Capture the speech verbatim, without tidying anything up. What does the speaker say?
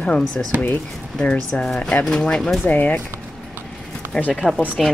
Homes this week. There's uh, Ebony White Mosaic. There's a couple standing.